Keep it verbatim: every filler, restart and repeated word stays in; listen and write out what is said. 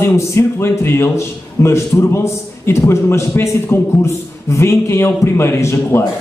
Um círculo entre eles, masturbam-se e depois, numa espécie de concurso, veem quem é o primeiro a ejacular.